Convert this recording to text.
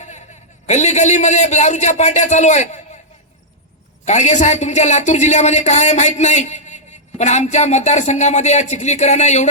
गल्ली गल्लीमध्ये दारूच्या पार्ट्या चालू आहेत. काळगे साहेब, तुमच्या लातूर जिल्ह्यामध्ये काय आहे माहित नाही, पण आमच्या मतदारसंघामध्ये या चिखलीकरांना एवढं.